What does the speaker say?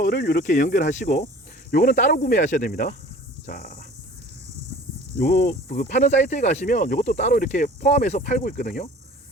이렇게 연결하시고 요거는 따로 구매하셔야 됩니다. 자, 요거 그 파는 사이트에 가시면 요것도 따로 이렇게 포함해서 팔고 있거든요.